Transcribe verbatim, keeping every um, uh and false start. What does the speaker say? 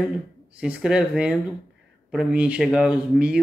Se inscrevendo para mim chegar aos mil.